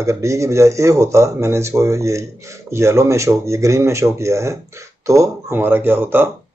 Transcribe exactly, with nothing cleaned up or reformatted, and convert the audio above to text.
अगर डी की बजाय ए होता, मैंने इसको ये येलो में शो किया, ग्रीन में शो किया है, तो हमारा क्या होता?